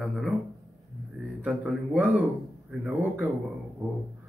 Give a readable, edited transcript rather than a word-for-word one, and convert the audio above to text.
¿No? Tanto lenguado en la boca o